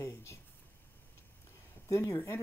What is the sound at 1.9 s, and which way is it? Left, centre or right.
Speech, left.